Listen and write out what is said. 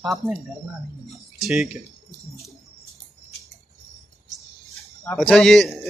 आपने डरना नहीं है। ठीक है। अच्छा, ये।